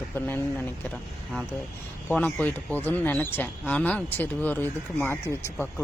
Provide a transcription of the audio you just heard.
இருப்பேன்னு நினைக்கிறேன். அது போனால் போயிட்டு போகுதுன்னு நினச்சேன். ஆனால் சரி ஒரு இதுக்கு மாற்றி வச்சு பார்க்கலாம்.